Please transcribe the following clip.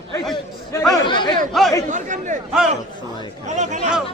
সবসময় খেলা।